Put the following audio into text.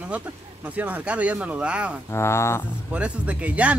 Nosotros nos íbamos al carro y ya nos lo daban. Ah. Entonces, por eso es de que ya